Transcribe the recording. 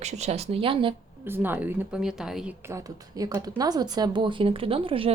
Якщо чесно, я не знаю і не пам'ятаю, яка тут назва. Це або хінакридон рожевий.